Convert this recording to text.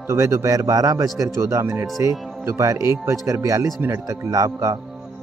तो वह दोपहर 12:14 से दोपहर 1:42 तक लाभ का।